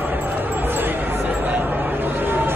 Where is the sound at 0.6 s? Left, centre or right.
Right.